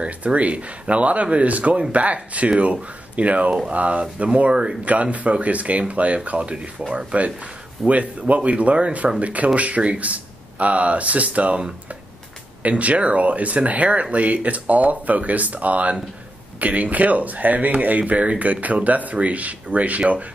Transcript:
3. And a lot of it is going back to, you know, the more gun-focused gameplay of Call of Duty 4. But with what we learned from the Killstreaks system in general, it's inherently, it's all focused on getting kills, having a very good kill-death ratio.